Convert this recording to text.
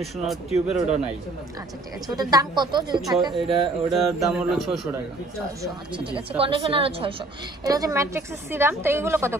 টিউবের ওটা নাই। আচ্ছা ঠিক আছে, ওটার দাম কত যদি থাকে? ওটার দাম হলো 600 টাকা। 600। আচ্ছা ঠিক আছে, কন্ডিশনারও 600। এটা হচ্ছে ম্যাট্রিক্সের সিরাম। তো এগুলো কত?